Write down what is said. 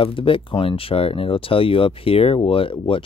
Have the Bitcoin chart, and it'll tell you up here what